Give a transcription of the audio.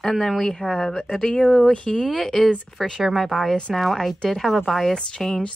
And then we have Ryu. He is for sure my bias now. I did have a bias change.